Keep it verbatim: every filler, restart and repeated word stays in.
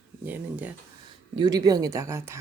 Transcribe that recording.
얘는 이제 유리병에다가 다.